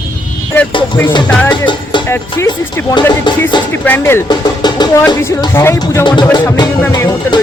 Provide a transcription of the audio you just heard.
2024-এ তারা যে 360 বনগাঁ যে 360 প্যান্ডেল উপহার দিয়েছিল, সেই পূজা মণ্ডপের সামনে কিন্তু আমি এই মুহূর্তে।